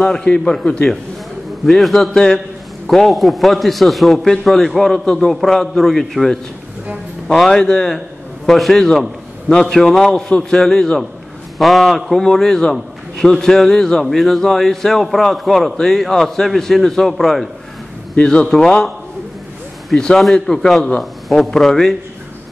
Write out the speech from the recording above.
Анархия и бъркотия. Виждате колко пъти са се опитвали хората да оправят други човеци. Айде, фашизъм, национал-социализъм, комунизъм, социализъм и не знам, и се оправят хората, а себе си не са оправили. И затова Писанието казва: оправи.